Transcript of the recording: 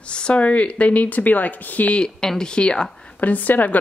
So they need to be like here and here, but instead I've got